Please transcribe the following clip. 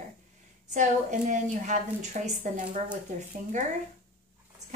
So, and then you have them trace the number with their finger. It's